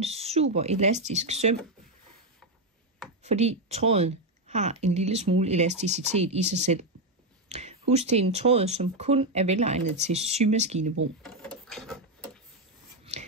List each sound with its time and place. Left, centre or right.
0.0 s speech: centre
3.3 s speech: centre
7.4 s a sound: centre
7.9 s speech: centre
11.2 s drawer open or close: centre
13.1 s a sound: centre